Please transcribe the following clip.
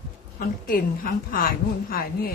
ทั้งกินทั้งถ่ายนู่นถ่ายนี่